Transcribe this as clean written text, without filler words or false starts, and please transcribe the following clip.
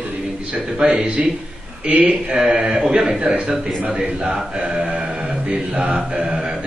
Di 27 paesi e ovviamente resta il tema della